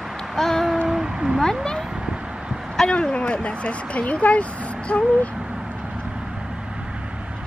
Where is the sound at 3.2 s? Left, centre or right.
Left.